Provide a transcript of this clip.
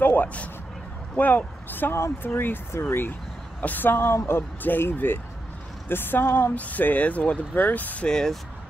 Thoughts. Well, Psalm 3:3, a psalm of David. The psalm says, or the verse says,